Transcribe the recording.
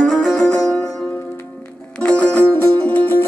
(no speech)